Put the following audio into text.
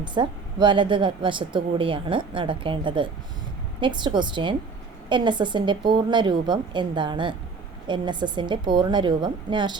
Answer വലത് വശത്തുകൂടിയാണ് നടക്കേണ്ടത്. Next question, NSSന്റെ പൂർണ്ണരൂപം എന്താണ്? NSSന്റെ പൂർണ്ണരൂപം നാഷണൽ.